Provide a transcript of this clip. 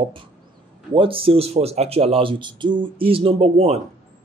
What Salesforce actually allows you to do is, number one,